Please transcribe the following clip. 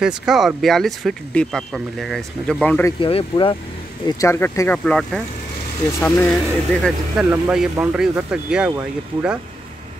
Face का और 42 feet deep आपको मिलेगा। इसमें जो बाउंड्री किया हुआ है पूरा ये 4 कट्ठे का प्लॉट है। ये सामने ये देख रहे हैं जितना लंबा ये बाउंड्री उधर तक गया हुआ है, ये पूरा।